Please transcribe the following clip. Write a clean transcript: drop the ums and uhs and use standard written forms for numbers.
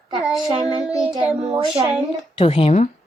That Simon Peter motioned to him.